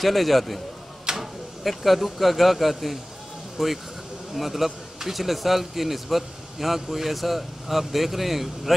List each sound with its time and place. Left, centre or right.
0.0 s speech: centre
1.1 s a sound: right
1.6 s speech: centre